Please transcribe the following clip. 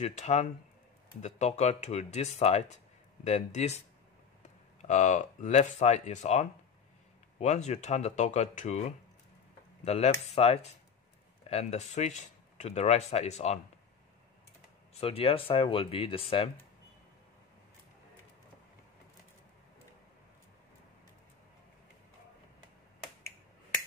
You turn the toggle to this side, then this left side is on. Once you turn the toggle to the left side and the switch to the right side is on. So the other side will be the same.